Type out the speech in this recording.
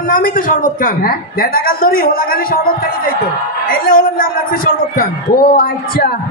নামই তো শরবত খান। হ্যাঁ? টাকা ধরি হোলাখালি শরবত খাই যাইতো, এলে হোলার নাম রাখছে শরবত খান। ও আচ্ছা।